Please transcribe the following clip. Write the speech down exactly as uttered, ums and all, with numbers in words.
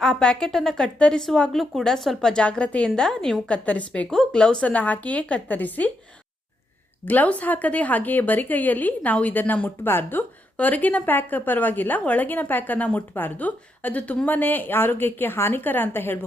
ಆ ಪ್ಯಾಕೆಟನ್ನು ಕತ್ತರಿಸುವಾಗಲೂ ಕೂಡ ಸ್ವಲ್ಪ ಜಾಗ್ರತೆಯಿಂದ ನೀವು ಕತ್ತರಿಸಬೇಕು. ಗ್ಲೌಸನ್ನು ಹಾಕಿಯೇ ಕತ್ತರಿಸಿ. ಗ್ಲೌಸ್ ಹಾಕದೆ ಹಾಗೆಯೇ ಬರಿಕೈಯಲ್ಲಿ ನಾವು ಇದನ್ನು ಮುಟ್ಟಬಾರ್ದು. ಹೊರಗಿನ ಪ್ಯಾಕ್ ಪರವಾಗಿಲ್ಲ, ಒಳಗಿನ ಪ್ಯಾಕನ್ನು ಮುಟ್ಟಬಾರ್ದು. ಅದು ತುಂಬಾ ಆರೋಗ್ಯಕ್ಕೆ ಹಾನಿಕರ ಅಂತ ಹೇಳ್ಬಹುದು.